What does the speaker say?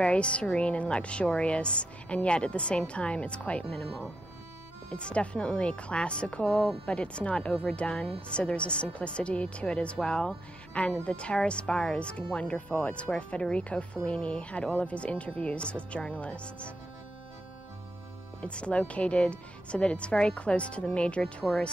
Very serene and luxurious, and yet at the same time it's quite minimal. It's definitely classical, but it's not overdone, so there's a simplicity to it as well. And the terrace bar is wonderful. It's where Federico Fellini had all of his interviews with journalists. It's located so that it's very close to the major tourist